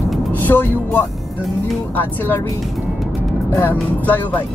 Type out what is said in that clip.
Show you what the new artillery flyover.